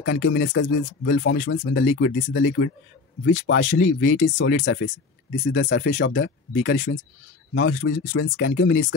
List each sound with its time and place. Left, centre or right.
0.0 s speech: left
3.6 s speech: left
4.4 s speech: left